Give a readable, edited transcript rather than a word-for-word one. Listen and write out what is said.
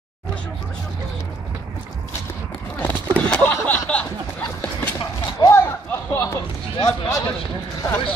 Ой!